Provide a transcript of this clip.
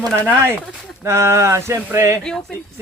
Mo, nanay, na siyempre,